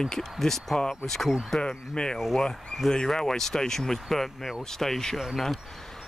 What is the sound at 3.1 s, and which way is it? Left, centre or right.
Speech, centre.